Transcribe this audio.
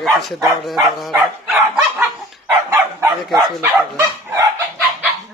पीछे दौड़ रहे, दौड़ा रहे, ये कैसे लोग कर रहे हैं।